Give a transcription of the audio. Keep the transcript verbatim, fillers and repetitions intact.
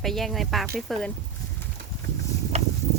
ไปแย่งในปากพี่เฟิร์น